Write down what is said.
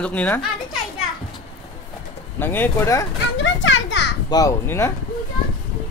Nina? Ada chaida. Nange koida? Angba charga. Bao, nina?